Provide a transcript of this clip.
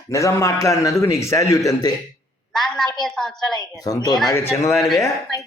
నిజం మాట్లాడినందుకు నీకు శాల్యూట్ అంతే. నాకు 45 సంవత్సరాలు అయ్యారు. సంతోషం. నాకు చిన్నదానివే.